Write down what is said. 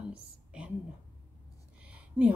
Alls ännu. Ni har